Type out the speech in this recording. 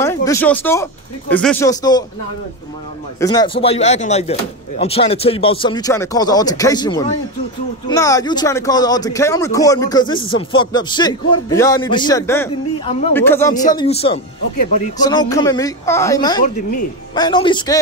Man, this your store? Is this your store? No, it's not. So why you acting like that? Yeah. I'm trying to tell you about something. You trying to cause an altercation with me. Nah, you trying to cause an altercation. I'm recording because this is some fucked up shit. Y'all need to shut down. Me. Because I'm telling you something. Okay, but so don't come at me. All right, man. Recording me. Man, don't be scared.